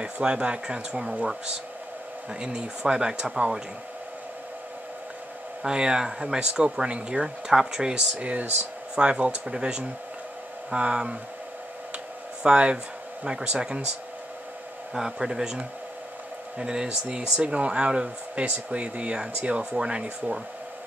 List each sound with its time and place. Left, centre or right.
0.0 s speech: right
2.4 s speech: centre
5.6 s speech: centre
7.4 s speech: centre
8.2 s speech: right
12.4 s speech: right
15.0 s speech: centre